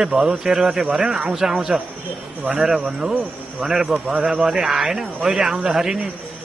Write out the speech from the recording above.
भदौ 13 गते भन्यो, आउँछ आउँछ भनेर भन्नुभयो, भनेर भन्दा भन्दै आएन। अहिले आउँदाखेरि नि।